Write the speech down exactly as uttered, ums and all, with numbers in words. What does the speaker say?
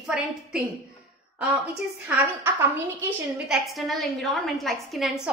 Different thing uh, which is having a communication with external environment like skin and.